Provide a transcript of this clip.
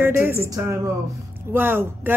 I took the time off. Wow.